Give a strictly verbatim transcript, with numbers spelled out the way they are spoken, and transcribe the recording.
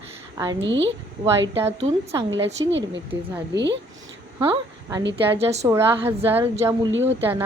आणि वाईटातून चांगल्याची निर्मिती झाली. हां, आणि त्या ज्या सोळा हजार ज्या मुली होत्या ना.